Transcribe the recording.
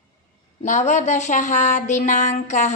नवदशः दिनाङ्कः।